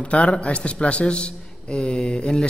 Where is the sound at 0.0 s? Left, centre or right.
Left.